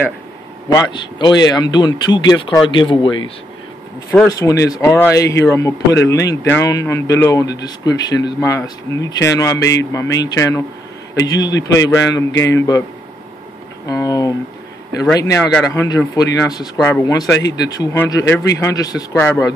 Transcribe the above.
Watch. Oh yeah, I'm doing two gift card giveaways. First one is RIA here. I'm gonna put a link down on below in the description. It's my new channel I made, my main channel. I usually play random game, but right now I got 149 subscribers. Once I hit the 200, every 100 subscriber I